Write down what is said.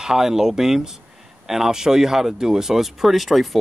High and low beams, and I'll show you how to do it. So it's pretty straightforward.